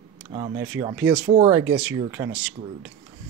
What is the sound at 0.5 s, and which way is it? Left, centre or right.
Speech, centre.